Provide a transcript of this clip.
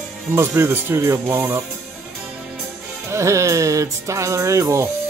It must be the studio blowing up. Hey, it's Tyler Abel.